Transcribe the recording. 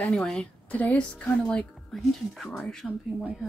Anyway, today's kind of like, I need to dry shampoo my hair.